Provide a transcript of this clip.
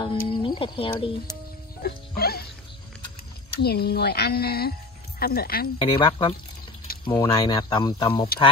Miếng thịt heo đi. Nhìn ngồi ăn không được ăn. Đi bắt lắm. Mùa này nè, tầm tầm một tháng.